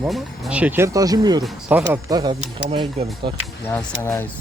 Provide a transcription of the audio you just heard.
Ama şeker taşımıyorum. Tak hadi tak hadi yıkamaya gidelim tak. Yan sanayi.